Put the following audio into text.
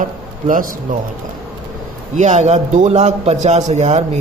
Plus 9,000, ये आएगा 2,50,000।